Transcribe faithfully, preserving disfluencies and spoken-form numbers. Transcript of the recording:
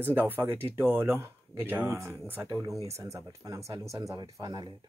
Ngidawufaka etitolo keja ngisatolungisa indzaba tifana ngisalungisa indzaba etifana leto.